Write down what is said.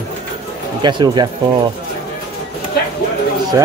I guess he'll get 4.